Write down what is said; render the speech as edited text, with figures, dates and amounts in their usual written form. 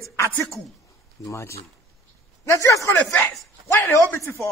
Atiku. Imagine. Nigerians call it first. Why they hold meeting for?